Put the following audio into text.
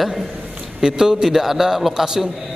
Itu tidak ada lokasi.